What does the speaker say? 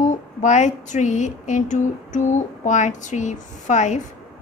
By 3 into 2.35.